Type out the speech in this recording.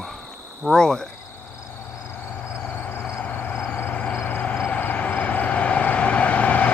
Roll it.